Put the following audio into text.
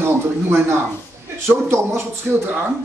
Hand en ik noem mijn naam. Zo Thomas, wat scheelt er aan?